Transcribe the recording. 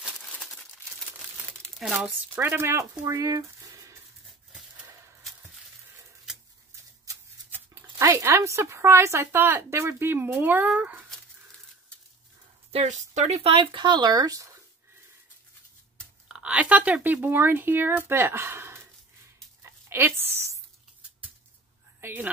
And I'll spread them out for you. I'm surprised. I thought there would be more. There's 35 colors. I thought there'd be more in here, but it's, you know,